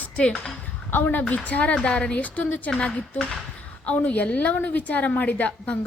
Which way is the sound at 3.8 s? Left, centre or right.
Left.